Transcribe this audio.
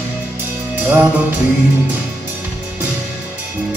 La mattina.